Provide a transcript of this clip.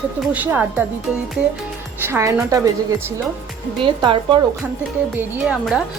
বসে আড্ডা দিতে দিতে 9:30 বেজে গেছিলো। দিয়ে তারপর ওখান থেকে বেরিয়ে আমরা